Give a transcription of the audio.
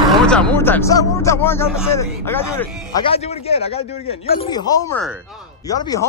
One more time, one more time. Sorry, one more time. I gotta say it. I gotta do it. I gotta do it again. I gotta do it again. You have to be Homer. You gotta be Homer.